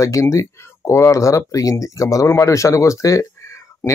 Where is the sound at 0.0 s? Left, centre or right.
Left.